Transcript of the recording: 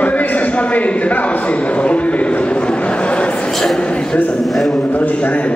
Sensualmente, bravo sindaco, complimenti. Questo è un, però ci tenevo.